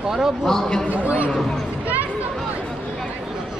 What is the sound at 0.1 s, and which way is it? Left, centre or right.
Speech, centre.